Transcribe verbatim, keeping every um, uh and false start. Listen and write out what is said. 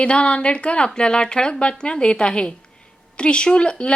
मेधा नांदेडकर आपल्याला ठळक बातम्या देत आहे. त्रिशूल.